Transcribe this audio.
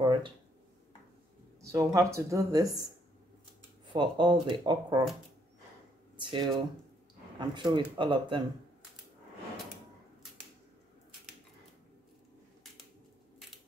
So we'll have to do this for all the okra till I'm through with all of them.